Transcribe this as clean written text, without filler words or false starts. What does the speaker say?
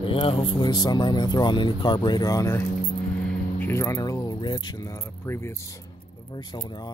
Yeah, hopefully this summer I'm gonna throw on a new carburetor on her. She's running a little rich, and the first owner on.